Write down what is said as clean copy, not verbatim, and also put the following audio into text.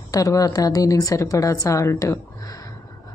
తర్వాత దీనికి సరిపడా సాల్ట్.